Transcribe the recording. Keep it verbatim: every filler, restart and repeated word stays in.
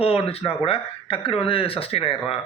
கோவம் வந்துச்சுன்னா கூட டக்குன்னு வந்து சஸ்டெயின் ஆயிடுறான்.